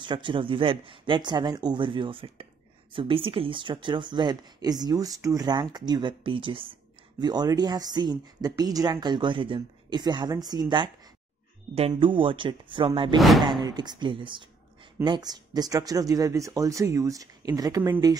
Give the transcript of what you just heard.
Structure of the web, let's have an overview of it. So basically, structure of web is used to rank the web pages. We already have seen the PageRank algorithm. If you haven't seen that, then do watch it from my Big Data Analytics playlist. Next, the structure of the web is also used in recommendation.